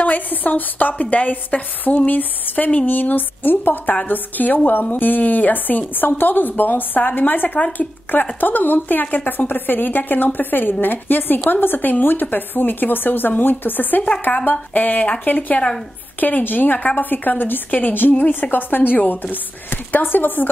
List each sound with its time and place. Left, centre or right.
0.0 s a woman's voice: left
7.4 s a woman's voice: left